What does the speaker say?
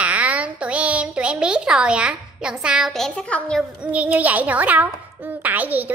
Dạ, tụi em biết rồi ạ. Lần sau tụi em sẽ không như vậy nữa đâu. Tại vì tụi